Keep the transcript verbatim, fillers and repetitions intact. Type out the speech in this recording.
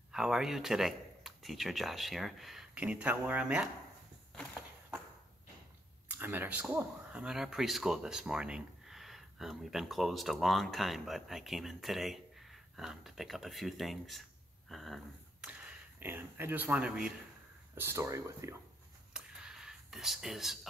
How are you today? Teacher Josh here. Can you tell where I'm at? I'm at our school. I'm at our preschool this morning. Um, we've been closed a long time, but I came in today um, to pick up a few things. Um, and I just want to read a story with you. This is